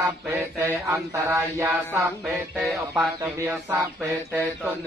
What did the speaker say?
Sabbe te antarāyā sabbe te upaddavā sabbe te